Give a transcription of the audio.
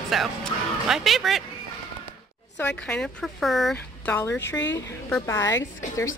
So, my favorite. So I kind of prefer Dollar Tree for bags because their